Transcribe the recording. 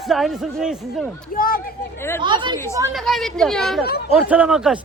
Siz aynı sınıfta değilsiniz değil mi? Yok. Evet. Abi ben 2 puan da kaybettim ya. Bir dakika. Ortalama kaç?